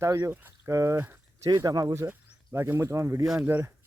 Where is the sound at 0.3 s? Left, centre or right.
Right.